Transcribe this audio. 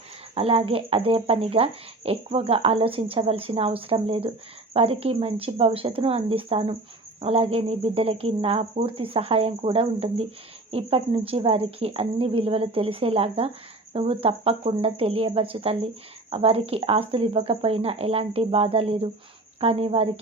అలాగే అదే పనిగా ఎక్కువగా ఆలోచించవలసిన అవసరం లేదు. వారికి మంచి భవిష్యత్తును అందిస్తాను. అలాగే నీ బిడ్డలకి నా పూర్తి సహాయం కూడా ఉంటుంది. ఇప్పటి నుంచి వారికి అన్ని విలువలు తెలిసేలాగా నువ్వు తప్పకుండా తెలియపరచు తల్లి. వారికి ఆస్తులు ఇవ్వకపోయినా ఎలాంటి బాధ లేదు. కానీ వారికి.